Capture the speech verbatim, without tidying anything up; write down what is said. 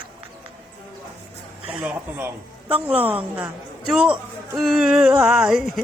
ต้องลองครับต้องลอง ต้องลองค่ะ จุเอือย